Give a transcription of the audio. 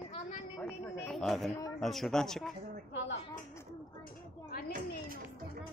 Anneannem benim neyim? Aferin. Hadi şuradan çık. Halam. Annem neyin oldu?